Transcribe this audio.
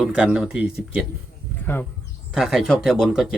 ลุ้นกันในวันที่17 ครับ ถ้าใครชอบแถวบนก็